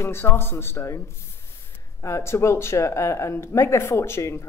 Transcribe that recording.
Sarsen stone to Wiltshire and make their fortune.